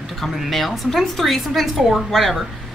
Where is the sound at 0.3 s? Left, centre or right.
Centre.